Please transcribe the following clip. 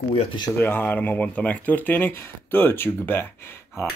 Újat is, ez olyan 3 havonta megtörténik. Töltsük be.